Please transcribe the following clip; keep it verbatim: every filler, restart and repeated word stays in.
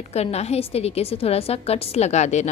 करना है, इस तरीके से थोड़ा सा कट्स लगा देना।